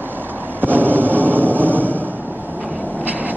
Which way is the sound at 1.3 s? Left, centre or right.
Right.